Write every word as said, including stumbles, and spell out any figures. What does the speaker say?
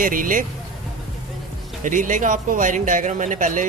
Relay relay का आपको wiring diagram मैंने पहले।